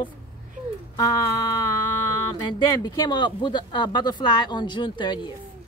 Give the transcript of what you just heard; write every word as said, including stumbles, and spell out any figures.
Um, and then became a, Buddha, a butterfly on June thirtieth.